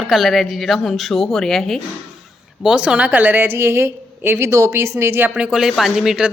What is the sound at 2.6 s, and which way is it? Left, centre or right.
Speech, centre.